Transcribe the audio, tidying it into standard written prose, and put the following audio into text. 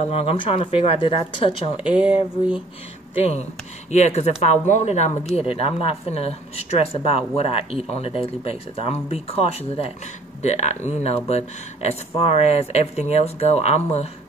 Long. I'm trying to figure out, did I touch on everything? Yeah, because if I want it, I'm going to get it. I'm not finna stress about what I eat on a daily basis. I'm going to be cautious of that, you know. But as far as everything else go, I'm going to